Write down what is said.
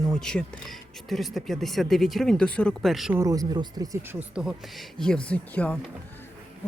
Ночі. 459 гривень до 41 розміру, з 36-го є взуття.